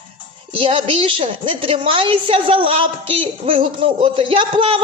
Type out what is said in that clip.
Я більше не тримаюся за лапки, вигукнув Ото. Я плаваю.